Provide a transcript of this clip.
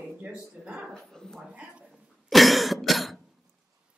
Just enough from what happened.